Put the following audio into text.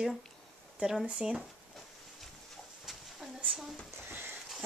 Dead on the scene. On this one.